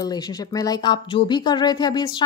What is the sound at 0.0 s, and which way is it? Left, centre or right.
Speech, centre.